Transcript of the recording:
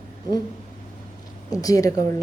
ജീരകവെള്ളം.